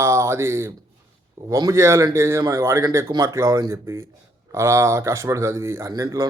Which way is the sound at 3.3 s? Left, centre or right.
Right.